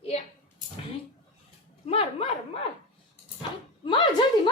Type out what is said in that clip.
એ માર માર માર માર, જલ્દી.